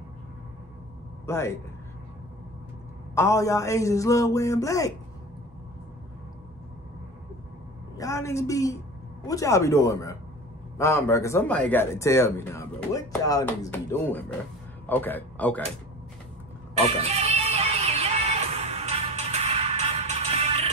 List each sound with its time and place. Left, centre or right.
1.2 s speech: centre
3.2 s speech: centre
8.0 s a man's voice: centre
17.0 s music: right